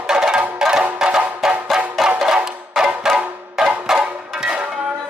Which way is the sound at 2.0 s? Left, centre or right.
Centre.